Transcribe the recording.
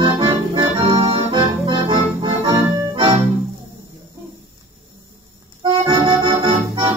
(no speech)